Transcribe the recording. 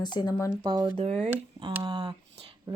Cinnamon powder,